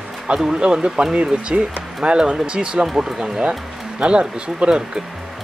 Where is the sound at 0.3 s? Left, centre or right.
Centre.